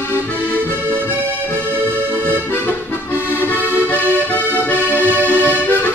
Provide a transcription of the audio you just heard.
(no speech)